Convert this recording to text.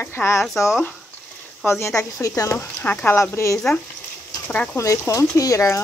Casa, ó. Rosinha tá aqui fritando a calabresa pra comer com pirão.